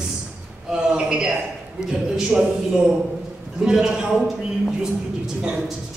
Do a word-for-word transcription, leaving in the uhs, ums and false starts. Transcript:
Uh, we can actually, you know, look at how do we use predictive analytics.